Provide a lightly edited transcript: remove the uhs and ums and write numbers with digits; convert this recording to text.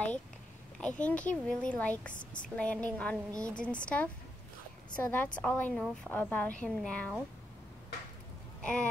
I think he really likes landing on weeds and stuff. So that's all I know about him now.